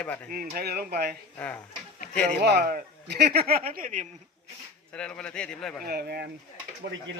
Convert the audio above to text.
บัดนี้ ใส่เลือดลงไป เทถิ่ม ว่า เทถิ่ม ใส่เลือดลงไปแล้วเทถิ่มเลยบัดนี้ เออ แม่น บ่ได้กิน